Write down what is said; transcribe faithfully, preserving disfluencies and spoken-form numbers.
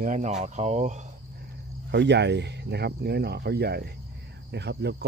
เนื้อหน่อเขา เขาใหญ่นะครับ เนื้อหน่อเขาใหญ่ นะครับแล้วก็